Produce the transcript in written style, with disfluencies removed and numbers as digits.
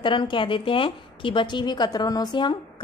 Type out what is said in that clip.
कतरन कह देते हैं कि बची हुई कतरनों से हम।